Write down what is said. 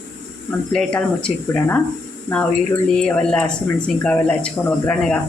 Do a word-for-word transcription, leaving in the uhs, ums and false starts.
ಒಂದು ಪ್ಲೇಟಲ್ಲಿ ಮುಚ್ಚಿಟ್ಬಿಡೋಣ. ನಾವು ಈರುಳ್ಳಿ ಅವೆಲ್ಲ, ಹಸಿಮೆಣ್ಸಿನ್ಕಾಯಿ ಅವೆಲ್ಲ ಹಚ್ಕೊಂಡು ಒಗ್ಗರಣೆಗೆ.